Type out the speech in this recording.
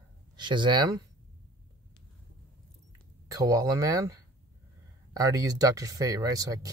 Shazam. Koala Man. I already used Dr. Fate, right? So I